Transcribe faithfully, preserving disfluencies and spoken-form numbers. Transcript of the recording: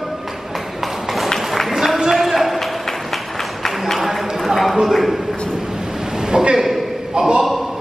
സംശയമില്ല. ഞാൻ ആക്കുന്നത്. ഓക്കെ, അപ്പോ.